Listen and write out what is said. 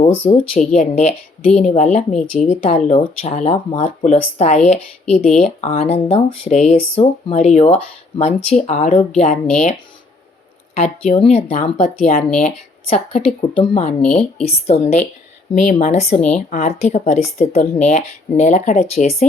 రోజు చెయ్యండి. దీనివల్ల మీ జీవితాల్లో చాలా మార్పులు వస్తాయి. ఇది ఆనందం, శ్రేయస్సు మరియు మంచి ఆరోగ్యాన్ని, అన్యోన్య దాంపత్యాన్ని, చక్కటి కుటుంబాన్ని ఇస్తుంది. మీ మనసుని, ఆర్థిక పరిస్థితుల్ని నిలకడ చేసి.